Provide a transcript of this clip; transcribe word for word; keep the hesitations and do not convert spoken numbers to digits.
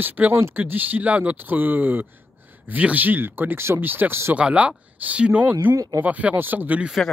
Espérons que d'ici là, notre euh, Virgile, Connexion Mystère, sera là. Sinon, nous, on va faire en sorte de lui faire.